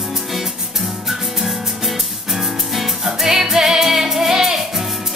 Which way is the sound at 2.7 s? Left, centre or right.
Centre.